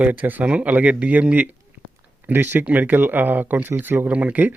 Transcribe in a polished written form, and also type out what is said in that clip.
చేస్తాను. అలాగే DME district medical కౌన్సిల్స్లో కూడా మనకి.